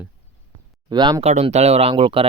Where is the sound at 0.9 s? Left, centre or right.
Right.